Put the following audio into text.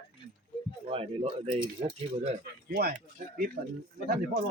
โอ้ย ได้ 60 บ่เด้อ ห่วย 60 อันบ่ทันได้พอ